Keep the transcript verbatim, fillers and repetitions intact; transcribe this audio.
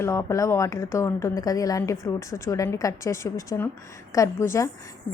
లోపల వాటర్తో ఉంటుంది కదా, ఇలాంటి ఫ్రూట్స్ చూడండి కట్ చేసి చూపిస్తాను. కర్బూజా.